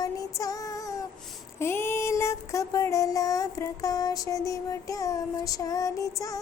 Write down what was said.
हे लख पडला प्रकाश दिवट्या मशालीचा.